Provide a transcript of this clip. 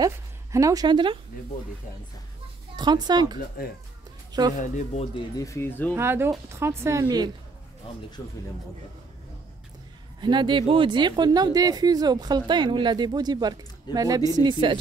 هنا واش عندنا؟ Les bodies تاع نساء. 35. لا إيه. شوف. فيها les bodies، les fuseaux. هادو 35,000. هام لك، شوفي les modèles. هنا des bodies قلنا و des fuseaux مخلطين ولا des bodies برك؟ ملابس نساء.